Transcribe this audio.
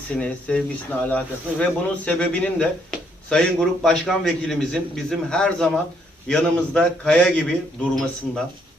Sevgisini, alakasını ve bunun sebebinin de Sayın Grup Başkan Vekilimizin bizim her zaman yanımızda kaya gibi durmasından.